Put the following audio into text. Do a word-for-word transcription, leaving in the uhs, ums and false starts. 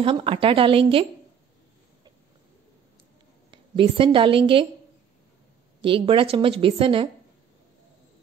हम आटा डालेंगे, बेसन डालेंगे, ये एक बड़ा चम्मच बेसन है।